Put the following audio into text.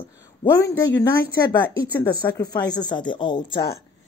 Weren't they united by eating the sacrifices at the altar?